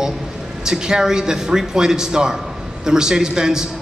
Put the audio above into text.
To carry the three-pointed star, the Mercedes-Benz.